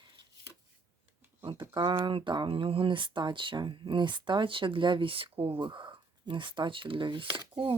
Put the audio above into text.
Отака, да, у нього нестача. Нестача для військових. Нестача для військових.